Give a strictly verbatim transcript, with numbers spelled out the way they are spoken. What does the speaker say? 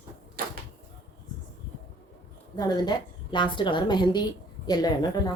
ഇതാണ് ഇതിന്റെ last colour, mehndi yellow ആണ് കേട്ടോ.